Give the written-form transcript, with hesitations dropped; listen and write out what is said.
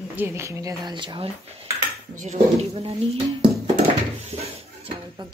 ये देखिए मेरा दाल चावल, मुझे रोटी बनानी है, चावल पक।